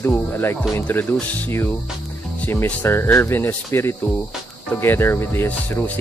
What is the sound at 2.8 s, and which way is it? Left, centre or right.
Speech, left.